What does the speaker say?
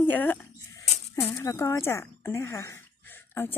เยอะ นะแล้วก็จะเนี่ยค่ะ เอา